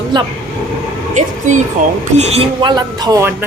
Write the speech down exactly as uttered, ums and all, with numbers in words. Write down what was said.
ำหรับ FC ของพี่อิงค์วรันธรนะ